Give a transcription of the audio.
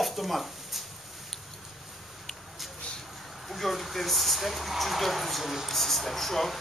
Of the market. Bu gördükleri sistem 300-400 yıllık bir sistem. Şu an.